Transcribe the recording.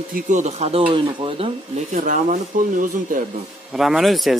Tikoni ходовойini qo'ydim, lekin ramani polni o'zim terdim. Ramani o'zi.